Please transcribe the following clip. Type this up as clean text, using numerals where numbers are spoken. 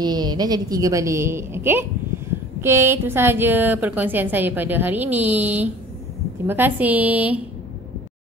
Dah jadi 3 balik. Okey. Okey, itu sahaja perkongsian saya pada hari ini. Terima kasih.